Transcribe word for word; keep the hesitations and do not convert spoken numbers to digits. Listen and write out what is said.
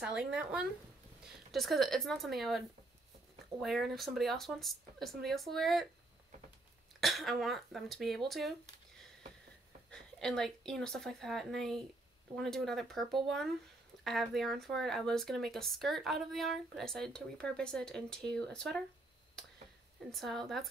Selling that one just because it's not something I would wear, and if somebody else wants, if somebody else will wear it, I want them to be able to, and like, you know, stuff like that. And I want to do another purple one. I have the yarn for it. I was gonna make a skirt out of the yarn, but I decided to repurpose it into a sweater, and so that's